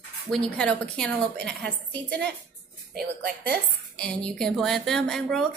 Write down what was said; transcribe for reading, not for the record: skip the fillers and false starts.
When you cut open cantaloupe and it has the seeds in it, they look like this, and you can plant them and grow.